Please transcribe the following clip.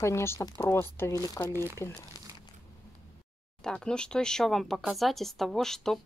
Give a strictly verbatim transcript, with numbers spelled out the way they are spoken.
Конечно, просто великолепен. Так, ну что еще вам показать из того, что